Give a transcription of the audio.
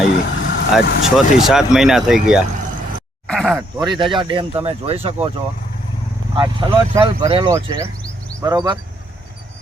આવી. આજ 6થી 7 મહિના થઈ ગયા. ધોળીધજા ડેમ તમે જોઈ શકો છો, આ છલોછલ ભરેલો છે, બરોબર.